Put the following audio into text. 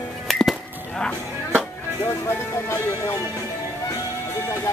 Joseph, I think I got your helmet. I think I got.